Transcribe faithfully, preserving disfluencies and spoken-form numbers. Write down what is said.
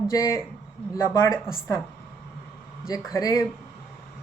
जे लबाड असतात, जे खरे.